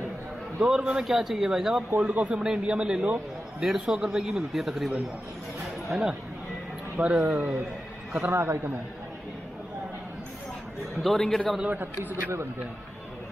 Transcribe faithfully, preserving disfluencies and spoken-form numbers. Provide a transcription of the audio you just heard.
दो रुपये में क्या चाहिए भाई साहब? आप कोल्ड कॉफ़ी अपने इंडिया में ले लो, डेढ़ सौ रुपये की मिलती है तकरीबन, है ना। पर ख़तरनाक आइटम है। दो रिंगेट का मतलब अठतीस रुपये बनते हैं।